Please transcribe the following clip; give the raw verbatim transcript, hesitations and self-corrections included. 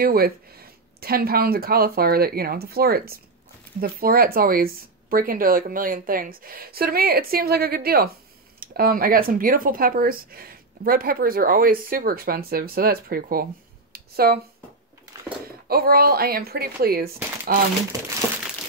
With ten pounds of cauliflower that, you know, the florets, the florets always break into like a million things. So to me, it seems like a good deal. Um, I got some beautiful peppers. Red peppers are always super expensive, so that's pretty cool. So overall, I am pretty pleased. Um,